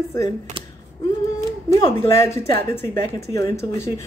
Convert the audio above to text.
Listen, you're going to be glad you tapped back into your intuition.